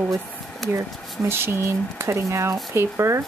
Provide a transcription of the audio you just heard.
With your machine cutting out paper.